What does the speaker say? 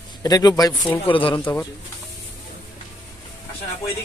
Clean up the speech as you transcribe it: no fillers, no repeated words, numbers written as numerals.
এটা একটু ভাই ফুল করে ধরেন তো আবার।